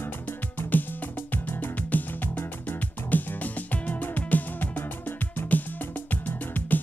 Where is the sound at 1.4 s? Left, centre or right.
Left.